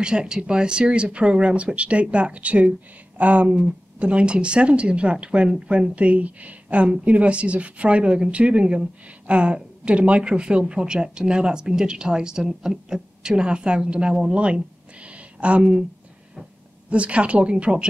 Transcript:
Protected by a series of programs which date back to the 1970s, in fact, when the universities of Freiburg and Tübingen did a microfilm project, and now that's been digitized and 2,500 are now online. There's a cataloguing project.